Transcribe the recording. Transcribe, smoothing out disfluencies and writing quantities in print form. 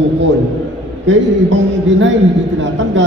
Bukol. Okay, yung ibang benign hindi tinatanggal.